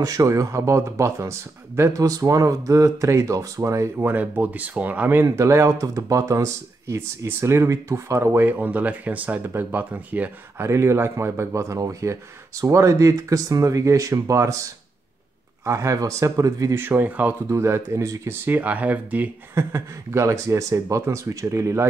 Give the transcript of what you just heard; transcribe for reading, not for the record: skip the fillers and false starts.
Show you about the buttons. That was one of the trade-offs when I bought this phone. I mean, the layout of the buttons, it's a little bit too far away on the left hand side, the back button here. I really like my back button over here. So what I did, custom navigation bars. I have a separate video showing how to do that, and as you can see, I have the Galaxy S8 buttons, which I really like.